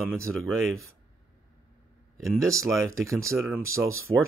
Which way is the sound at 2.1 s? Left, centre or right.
Centre.